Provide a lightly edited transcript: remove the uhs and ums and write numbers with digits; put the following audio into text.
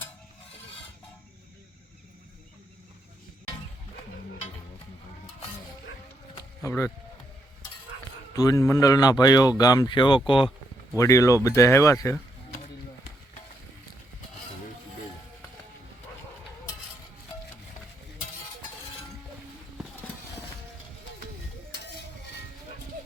આપણે ધૂન મંડળના ભાઈઓ, ગામ સેવકો, વડીલો બધા આવ્યા છે.